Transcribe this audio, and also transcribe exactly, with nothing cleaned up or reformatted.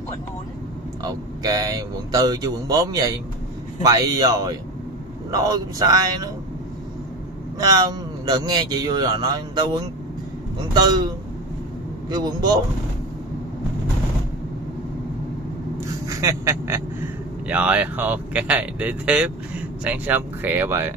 Quận bốn. Ok, quận tư chứ quận bốn gì? Bậy rồi. Nói cũng sai nữa. Không, đừng nghe chị vui rồi nói người ta quận quận tư cái quận bốn. Rồi ok, đi tiếp. Sáng sớm khịa bà.